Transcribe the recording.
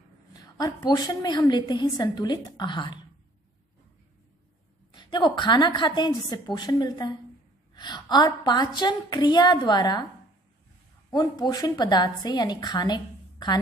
और पोषण में हम लेते हैं संतुलित आहार। देखो, खाना खाते हैं जिससे पोषण मिलता है और पाचन क्रिया द्वारा उन पोषण पदार्थ से यानी खाने।